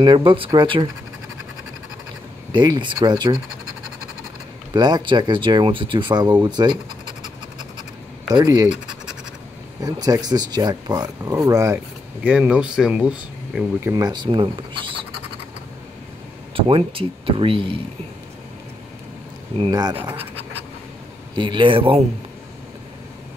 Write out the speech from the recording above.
Their book scratcher. Daily scratcher. Blackjack, as Jerry 12250 would say. 38. And Texas jackpot. All right. Again, no symbols. And we can match some numbers. 23. Nada. 11.